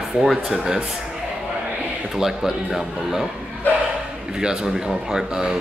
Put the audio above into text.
Forward to this, hit the like button down below. If you guys want to become a part of